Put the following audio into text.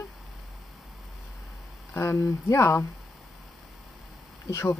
Ja, ich hoffe,